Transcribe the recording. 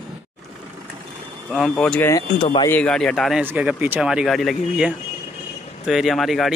तो हम पहुंच गए हैं। तो भाई ये गाड़ी हटा रहे हैं, इसके पीछे हमारी गाड़ी लगी हुई है। तो ये हमारी गाड़ी।